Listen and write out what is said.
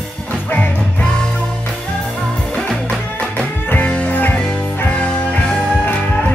When I don't feel right.